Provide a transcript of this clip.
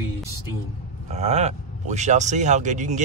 Steam. All right. We shall see how good you can get.